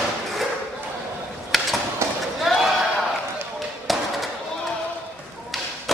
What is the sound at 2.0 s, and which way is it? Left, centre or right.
Run, right.